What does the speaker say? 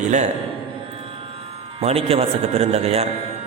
Manikkavasaga Perunthagaiyar.